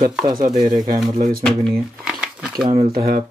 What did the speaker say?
गत्ता सा दे रखा है, मतलब इसमें भी नहीं है। क्या मिलता है।